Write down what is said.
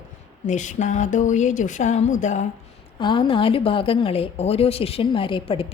നിഷ്ണാതോ യജുഷാമുദാ. ആ നാലു ഭാഗങ്ങളെ ഓരോ ശിഷ്യന്മാരെ പഠിപ്പിച്ചു.